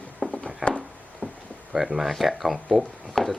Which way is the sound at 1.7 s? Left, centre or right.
Centre.